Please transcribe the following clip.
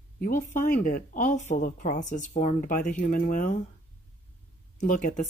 You will find it all full of crosses formed by the human will. Look at the